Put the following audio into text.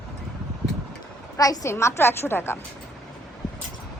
Price same, মাত্র 100 টাকা।